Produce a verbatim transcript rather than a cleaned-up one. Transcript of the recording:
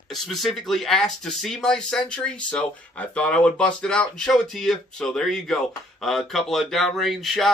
Specifically asked to see my Sentry, so I thought I would bust it out and show it to you. So there you go. A couple of downrange shots.